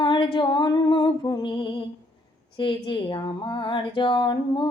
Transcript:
জন্মভূমি, সে যে আমার জন্ম।